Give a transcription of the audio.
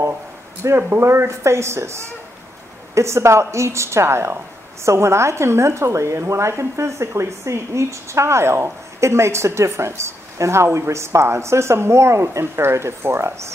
They're blurred faces. It's about each child. So when I can mentally and when I can physically see each child, it makes a difference in how we respond. So it's a moral imperative for us.